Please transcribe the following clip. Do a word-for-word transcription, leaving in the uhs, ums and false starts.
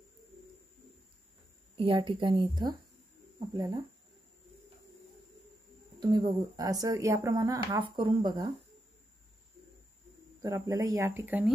या ठिकाणी इथं आपल्याला तुम्ही बघू असं याप्रमाणे हाफ करून बघा, तर आपल्याला या ठिकाणी.